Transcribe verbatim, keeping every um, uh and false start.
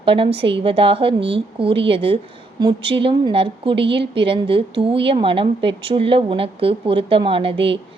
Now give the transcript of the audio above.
அர்ப்பணம் செய்வதாக நீ கூறியது முற்றிலும் நற்குடியில் பிறந்து தூய மனம் பெற்றுள்ள உனக்குப் பொருத்தமானதே.